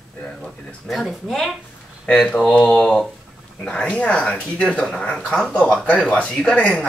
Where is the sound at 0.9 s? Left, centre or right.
Centre.